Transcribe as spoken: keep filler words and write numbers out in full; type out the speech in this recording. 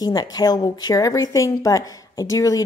That kale will cure everything, but I do really